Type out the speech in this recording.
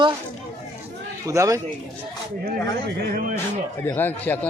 ઉદાભાઈ દેખાય. સેકન્ડ.